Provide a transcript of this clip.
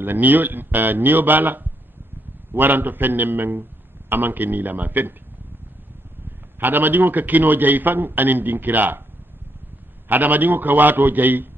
Niyo be a la, waranto feŋ ne meŋ a maŋ ke niilamaa feŋ ti. Hadamadiŋo ka kinoo jayi faŋ aniŋ dinkiraa. Hadamadiŋo ka waatoo jayi.